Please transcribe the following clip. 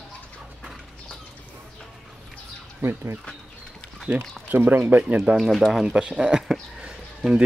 Wait, wait. See? Sobrang bait niya, dahan na dahan pa siya. Hindi.